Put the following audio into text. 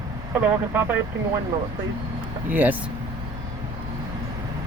Hello, welcome to Popeyes. Give me one moment, please. Yes.